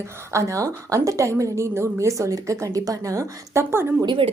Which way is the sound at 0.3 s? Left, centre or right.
Right.